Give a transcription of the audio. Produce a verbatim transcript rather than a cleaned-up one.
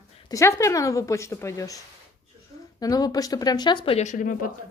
Ты сейчас прямо на новую почту пойдешь? На новую почту прямо сейчас пойдешь или мы потом?